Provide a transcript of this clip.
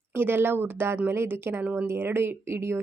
ಇದೆಲ್ಲ ಹುರಿದಾದ್ಮೇಲೆ ಇದಕ್ಕೆ ನಾನು ಒಂದು 2 ಹಿಡಿಯೋ.